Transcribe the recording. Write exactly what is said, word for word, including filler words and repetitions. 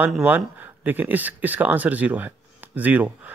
One, लेकिन इस इसका आंसर ज़ीरो है, ज़ीरो।